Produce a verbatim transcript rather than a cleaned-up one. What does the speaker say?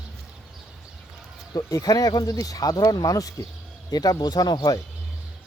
তো এখানে এখন যদি সাধারণ মানুষকে এটা বোঝানো হয়।